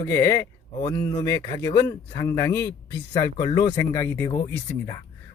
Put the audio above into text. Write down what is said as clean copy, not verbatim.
원룸의 가격은 상당히 비쌀 걸로 생각이 되고 있습니다.